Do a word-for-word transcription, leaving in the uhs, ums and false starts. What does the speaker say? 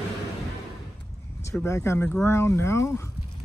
So we're back on the ground now.